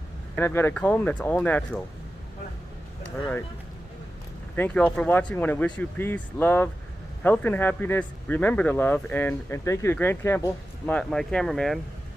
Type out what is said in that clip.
And I've got a comb that's all natural. All right. Thank you all for watching. I want to wish you peace, love, health, and happiness. Remember the love, and thank you to Grant Campbell, my cameraman.